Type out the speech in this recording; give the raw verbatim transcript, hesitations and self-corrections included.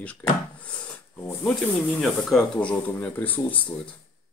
Книжкой. Вот. Но, тем не менее, такая тоже вот у меня присутствует.